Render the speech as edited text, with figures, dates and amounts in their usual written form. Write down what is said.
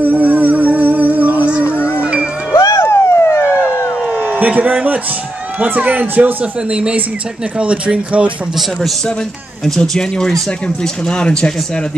Thank you very much. Once again, Joseph and the Amazing Technicolor Dreamcoat from December 7th until January 2nd. Please come out and check us out at the